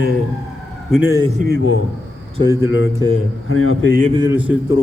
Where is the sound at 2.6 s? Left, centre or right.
Left.